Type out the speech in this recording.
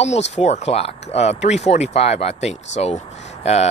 Almost 4 o'clock, 3:45, I think. So.